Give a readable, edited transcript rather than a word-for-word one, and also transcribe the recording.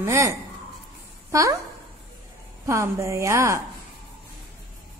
ප පඹයා.